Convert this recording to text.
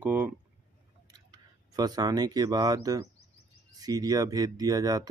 को फंसाने के बाद सीरिया भेज दिया जाता।